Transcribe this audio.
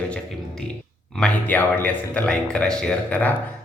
किमती. माहिती आवडली असेल तर लाईक करा, शेअर करा.